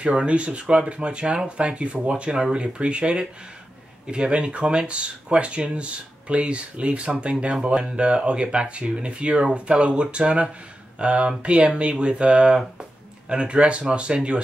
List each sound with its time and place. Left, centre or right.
0.0 s speech: right